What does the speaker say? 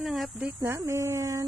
Ang update namin.